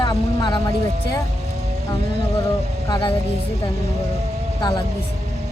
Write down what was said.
আম্মুর মারামারি হচ্ছে, মনে করো কাটাকাটি হয়েছে, তাই মনে করো তালাক দিছে।